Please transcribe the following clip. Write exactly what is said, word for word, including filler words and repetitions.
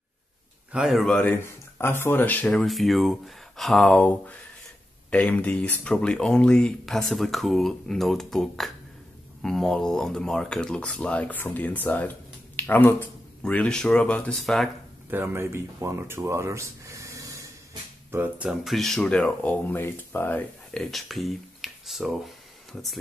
Hi everybody, I thought I'd share with you how A M D's probably only passively cooled notebook model on the market looks like from the inside. I'm not really sure about this fact, there may be one or two others, but I'm pretty sure they are all made by H P, so let's